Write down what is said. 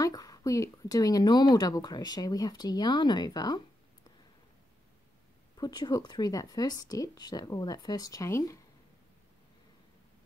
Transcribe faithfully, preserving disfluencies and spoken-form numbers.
Like we're doing a normal double crochet, we have to yarn over, put your hook through that first stitch, that, or that first chain,